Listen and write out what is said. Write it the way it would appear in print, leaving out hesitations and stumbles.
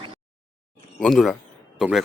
বন্ধুরা, তোমরা।